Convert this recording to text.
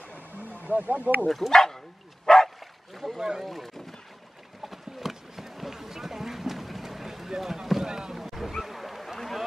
Kam dolů.